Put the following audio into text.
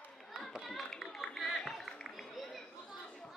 Partita.